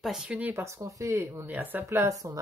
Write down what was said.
passionné par ce qu'on fait, on est à sa place, on